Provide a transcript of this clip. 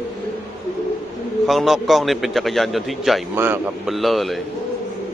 ข้างนอกกล้องนี่เป็นจักรยานยนต์ที่ใหญ่มากครับเบ้อเร่อเลย